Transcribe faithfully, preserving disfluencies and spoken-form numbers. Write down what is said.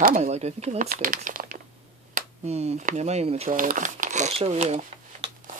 I might like it. I think he likes figs. Hmm, yeah, I'm not even gonna try it. But I'll show you.